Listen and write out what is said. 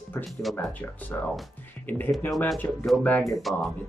particular matchup. So in the Hypno matchup, go Magnet Bomb.